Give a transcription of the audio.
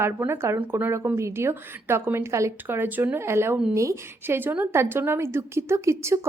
পারবো না, কারণ কোনো রকম video document collect করার জন্য অ্যালাউ নেই, সেই জন্য তার জন্য আমি দুঃখিত, কিচ্ছু।